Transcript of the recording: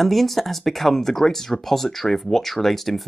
And the internet has become the greatest repository of watch-related information.